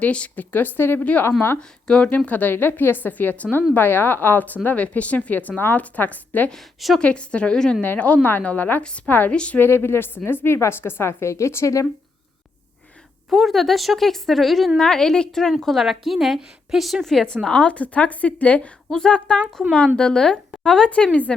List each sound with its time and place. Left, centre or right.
0.0 s a woman's voice: left
6.5 s a woman's voice: centre
7.0 s a woman's voice: centre
8.8 s speech: centre
9.0 s speech: left
9.3 s speech: centre
9.6 s a woman's voice: left
13.3 s a woman's voice: centre
17.4 s a woman's voice: centre
18.9 s speech: centre